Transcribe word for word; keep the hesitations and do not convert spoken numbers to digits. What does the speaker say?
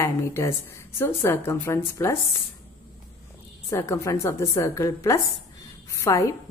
Diameters. So circumference plus circumference of the circle plus five.